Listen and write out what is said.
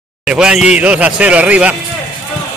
Se fue Angie 2-0 arriba.